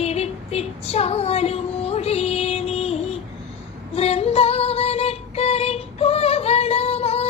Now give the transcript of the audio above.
ജീവിപ്പിച്ചാലും ഒഴിയേ നീ വൃന്ദാവനക്കരെ കോവളമായി.